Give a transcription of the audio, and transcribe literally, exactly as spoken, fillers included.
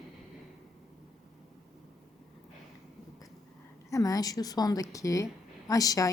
Bakın, hemen şu sondaki aşağı.